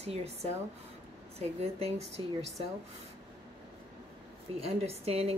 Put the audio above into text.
To yourself. Say good things to yourself. Be understanding.